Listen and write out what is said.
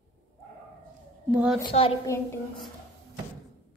बहुत सारी पेंटिंग्स।